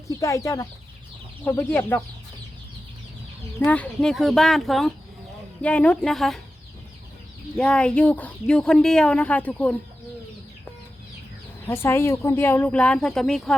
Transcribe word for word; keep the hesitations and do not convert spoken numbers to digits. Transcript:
ขี้ไก่เจ้านะ คนไปเหยียบดอก นะนี่คือบ้านของ ยายนุชนะคะ ยายอยู่อยู่คนเดียวนะคะ ทุกคน อาศัยอยู่คนเดียวลูกหลานเพิ่นก็มีครอบ